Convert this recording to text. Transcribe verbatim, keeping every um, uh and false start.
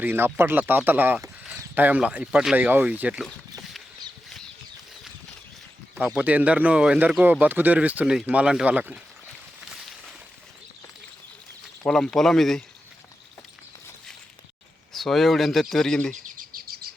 పెరిగింది. అప్పట్లో తాతల టైంలో, ఇప్పట్లో కావు ఈ చెట్లు. కాకపోతే ఎందరినో ఎందరికో బతుకు తెరివిస్తున్నాయి మాలాంటి వాళ్ళకు. పొలం పొలం ఇది. సోయోడు ఎంత ఎత్తు పెరిగింది.